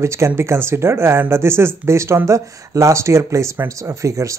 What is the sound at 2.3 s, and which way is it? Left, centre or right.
Speech, right.